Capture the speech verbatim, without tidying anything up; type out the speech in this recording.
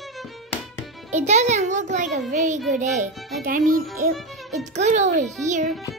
It doesn't look like a very good egg. Like, I mean, it, it's good over here.